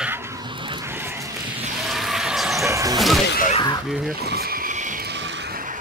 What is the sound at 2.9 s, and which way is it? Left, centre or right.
Speech, centre.